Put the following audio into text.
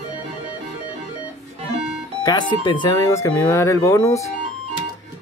Casi pensé, amigos, que me iba a dar el bonus.